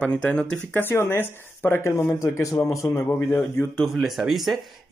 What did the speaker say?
Campanita de notificaciones para que al momento de que subamos un nuevo video YouTube les avise.